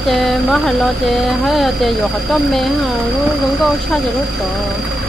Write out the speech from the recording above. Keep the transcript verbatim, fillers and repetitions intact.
Chị mới hay lo chị hay chị vô họ cho mẹ ha, lúc lúc có cha chị lúc đó.